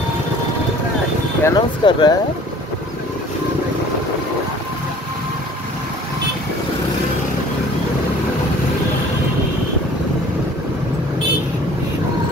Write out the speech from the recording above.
Announce कर रहा है।